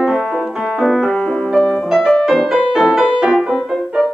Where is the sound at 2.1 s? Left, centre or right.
Centre.